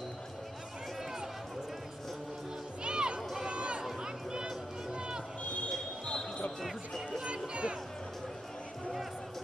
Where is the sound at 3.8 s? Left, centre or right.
Centre.